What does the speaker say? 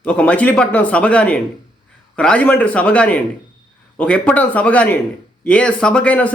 ఒక మచిలీపట్నం సభ కానివ్వండి, ఒక రాజమండ్రి సభ కానివ్వండి, ఒక ఇప్పటం సభ కానివ్వండి, ఏ సభకైనా.